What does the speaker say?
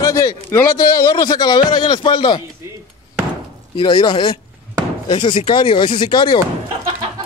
No la trae adorno esa calavera ahí en la espalda. Sí. Mira, mira, Ese sicario, ese sicario.